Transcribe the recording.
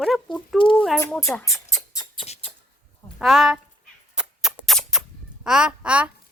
ওরে পুটু আর মোটা। আ আ আ।